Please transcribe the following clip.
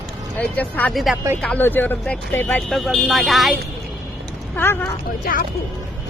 এই যে সাদিদ এতই কালো যে ওরা দেখতে পাইতেছেন না গাইস। হ্যাঁ হ্যাঁ, ওই যে আপু।